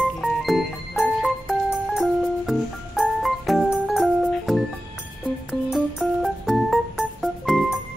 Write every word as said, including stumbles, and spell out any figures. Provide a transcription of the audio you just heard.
Ger.